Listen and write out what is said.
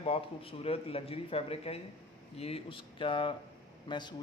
बहुत खूबसूरत luxury fabric है ये उसका महसूल।